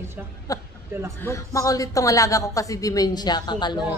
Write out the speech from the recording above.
Makulit tong alaga ko kasi dementia, kakaloka.